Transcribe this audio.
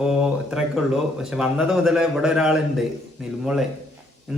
അപ്പോൾ ഇത്രയൊക്കെ ഉള്ളൂ. പക്ഷെ വന്നത് മുതൽ ഇവിടെ ഒരാളുണ്ട്, നിൽമോളെ.